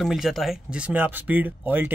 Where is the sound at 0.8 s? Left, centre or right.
Right.